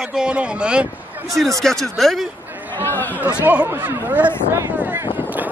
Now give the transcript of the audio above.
Going on, man? You see the sketches, baby? What's wrong with you, man?